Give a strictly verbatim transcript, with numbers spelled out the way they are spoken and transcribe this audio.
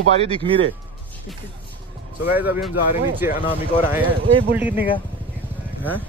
बारी दिख नहीं रहे। सो गाइस अभी हम जा रहे हैं नीचे, अनामिका और आए हैं। ये बुलेट कितने का है?